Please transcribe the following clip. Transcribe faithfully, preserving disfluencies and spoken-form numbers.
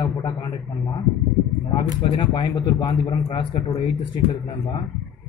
போட்டால் கான்டாக்ட் பண்ணலாம். என்னோடய ஆஃபீஸ் பார்த்தீங்கன்னா Coimbatore Gandhipuram cross cut road eighth ஸ்ட்ரீட்டில் இருக்கு நண்பா.